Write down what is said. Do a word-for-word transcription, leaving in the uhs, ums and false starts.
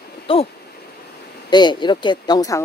또 예, 이렇게 영상.